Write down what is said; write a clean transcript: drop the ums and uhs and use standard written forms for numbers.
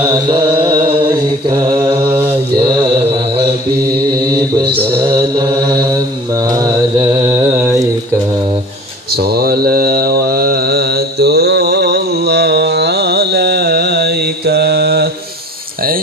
Alaika ya Habib salam alaika salawatullah alaika.